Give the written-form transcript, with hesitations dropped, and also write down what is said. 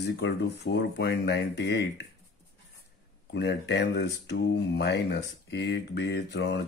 Is equal to 4.98 ગુણ્યા 10 raise to minus 1, 2, 3.